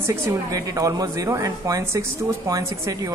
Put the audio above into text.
You will get it almost 0, and 0.6 to 0.68 you